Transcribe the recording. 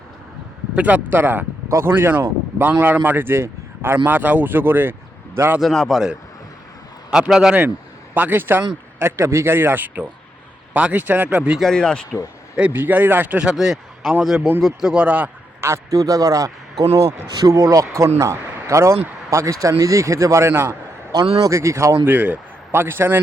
প্রেতাত্মারা কখনই যেন বাংলার মাটিতে আর মাথা উঁচু করে দাঁড়াতে না পারে। আপনারা জানেন, পাকিস্তান একটা ভিখারি রাষ্ট্র। পাকিস্তান একটা ভিখারি রাষ্ট্র। এই ভিখারি রাষ্ট্রের সাথে আমাদের বন্ধুত্ব করা, আত্মীয়তা করা কোনো শুভ লক্ষণ না। কারণ পাকিস্তান নিজেই খেতে পারে না, অন্যকে কি খাওয়ন দেবে? পাকিস্তানের।